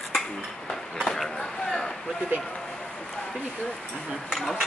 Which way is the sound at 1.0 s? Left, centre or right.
Centre.